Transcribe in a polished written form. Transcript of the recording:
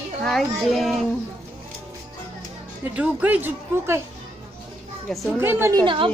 Hi, Jing. Nadugay jud ko kay. Dugay man ni.